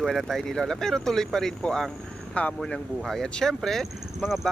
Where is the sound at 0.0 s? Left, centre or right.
Centre.